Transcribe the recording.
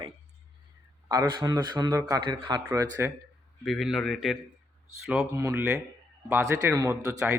আরও সুন্দর সুন্দর কাঠের খাট রয়েছে বিভিন্ন রেটের, স্লোপ মূল্যে, বাজেটের মধ্যে।